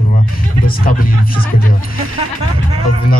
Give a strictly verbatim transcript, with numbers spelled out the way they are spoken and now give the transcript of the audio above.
Kurwa, bez kabli wszystko działa. Albo na